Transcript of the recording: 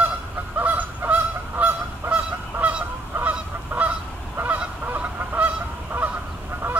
(no speech)